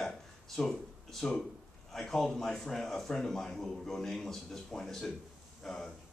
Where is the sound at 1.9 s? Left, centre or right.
Centre.